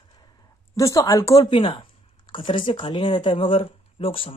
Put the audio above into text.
दोस्तों, अल्कोहल पीना खतरे से खाली नहीं रहता है, मगर लोग।